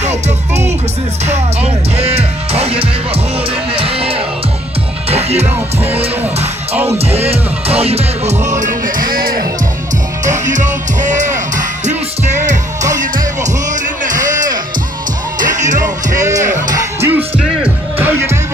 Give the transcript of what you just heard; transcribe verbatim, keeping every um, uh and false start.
The fool, 'cause it's Friday. Oh yeah, throw your neighborhood in the air. If you don't care, oh yeah, throw your neighborhood in the air. If you don't care, Houston, throw your neighborhood in the air. If you don't care, Houston, throw your neighborhood.